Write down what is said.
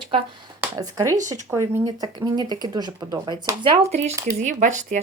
З кришечкою, мені таки дуже подобається. Взяв трішки, з'їв, бачите, я.